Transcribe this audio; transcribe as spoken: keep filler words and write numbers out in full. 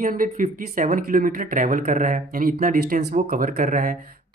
सौ सत्तावन kilometre travel कर रहा है, यानी इतना डिस्टेंस वो कवर कर रहा है।